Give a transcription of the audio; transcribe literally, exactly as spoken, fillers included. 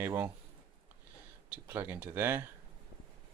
Cable to plug into there.